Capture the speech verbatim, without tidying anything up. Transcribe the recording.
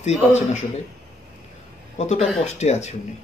বুঝতেই পারছেন আসলে কতটা কষ্টে আছে উনি।